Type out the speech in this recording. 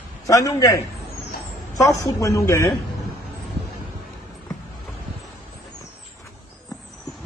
Sa nou gen? Sa w fout mwen nou gen?